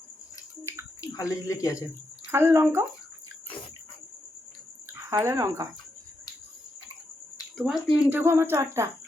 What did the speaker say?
হালে দিলে কি আছে? হালে লঙ্কা, হালে লঙ্কা। তোমার তিনটে গো, আমার চারটা।